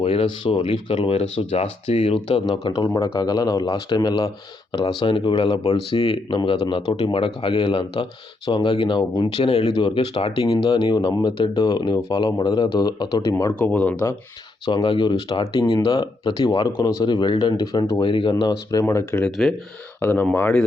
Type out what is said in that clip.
Virus, leaf curl virus ಜಾಸ್ತಿ ಇರುತ್ತೆ, ಅದು ನಾವು ಕಂಟ್ರೋಲ್ ಮಾಡೋಕ್ಕಾಗಲ್ಲ. ನಾವು ಲಾಸ್ಟ್ ಟೈಮೆಲ್ಲ ರಾಸಾಯನಿಕಗಳೆಲ್ಲ ಬಳಸಿ ನಮ್ಗೆ ಅದನ್ನು ಹತೋಟಿ ಮಾಡೋಕ್ಕಾಗೇ ಇಲ್ಲ ಅಂತ. ಸೊ ಹಂಗಾಗಿ ನಾವು ಮುಂಚೆನೇ ಹೇಳಿದ್ವಿ ಅವ್ರಿಗೆ, ಸ್ಟಾರ್ಟಿಂಗಿಂದ ನೀವು ನಮ್ಮ ಮೆಥಡ್ಡು ನೀವು ಫಾಲೋ ಮಾಡಿದ್ರೆ ಅದು ಹತೋಟಿ ಮಾಡ್ಕೋಬೋದು ಅಂತ. ಸೊ ಹಂಗಾಗಿ ಅವ್ರಿಗೆ ಸ್ಟಾರ್ಟಿಂಗಿಂದ ಪ್ರತಿ ವಾರಕ್ಕೊಂದೊಂದು ಸರಿ well done defend ವೈರಿಗನ್ನು spray ಮಾಡೋಕ್ಕೆ ಹೇಳಿದ್ವಿ. ಅದನ್ನು ಮಾಡಿದ.